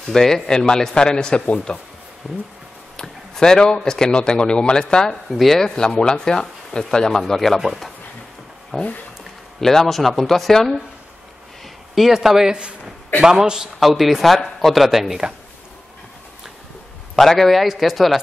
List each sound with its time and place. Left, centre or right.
0.0 s speech: centre
2.3 s speech: centre
3.0 s speech: centre
5.3 s speech: centre
11.9 s speech: centre
13.7 s speech: centre
17.1 s speech: centre